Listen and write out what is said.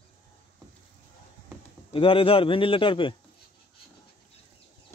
इधर इधर वेंटिलेटर पे।